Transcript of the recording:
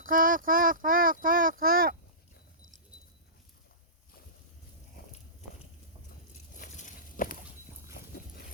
คอคอคอคอคอ.